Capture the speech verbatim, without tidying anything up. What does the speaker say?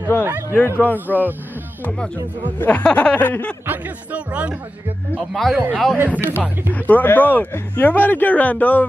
Drunk. You're drunk, bro. I'm not drunk. I can still run a mile out and be fine. Bro, bro, you're about to get ran over.